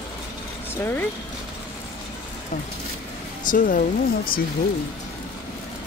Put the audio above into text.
Sorry? So that I will not have to hold.